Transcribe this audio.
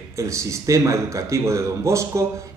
El sistema educativo de Don Bosco.